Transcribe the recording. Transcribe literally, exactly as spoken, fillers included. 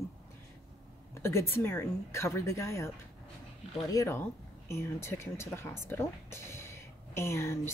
A good Samaritan covered the guy up, bloody at all, and took him to the hospital. And